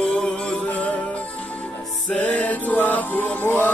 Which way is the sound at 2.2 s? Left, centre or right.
Left.